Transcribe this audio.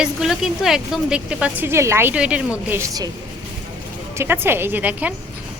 ড্রেসগুলো কিন্তু একদম দেখতে পাচ্ছি যে লাইট ওয়েটের মধ্যে এসছে, ঠিক আছে? এই যে দেখেন।